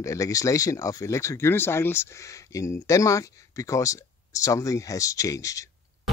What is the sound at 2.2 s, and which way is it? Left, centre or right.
Speech, left.